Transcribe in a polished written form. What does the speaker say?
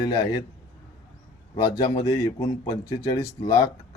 आहेत. राज्यामध्ये एकूण 45 लाख.